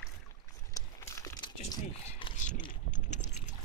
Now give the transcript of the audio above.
Just me skinny.